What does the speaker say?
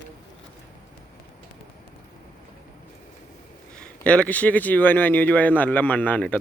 ഏലകൃഷിയൊക്കെ ചെയ്യുവാനും അനുയോജ്യമായ നല്ല മണ്ണാണ് കേട്ടോ.